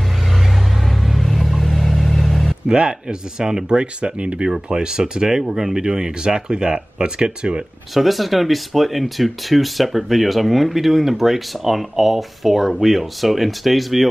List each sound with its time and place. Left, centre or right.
1.0 s vehicle: centre
2.7 s speech: centre
7.9 s speech: centre